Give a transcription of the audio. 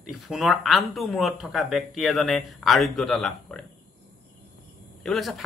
ফোনৰ আনটো মূৰত থকা ব্যক্তি এজনে আৰোগ্যতা লাভ কৰে। এইবিলাক।